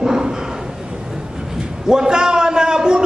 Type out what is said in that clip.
Wakawa wanaabudu.